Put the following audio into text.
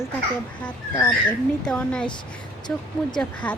থাকে, ভাত তো আর এমনিতে অনায়াস চোখ মুজে ভাত।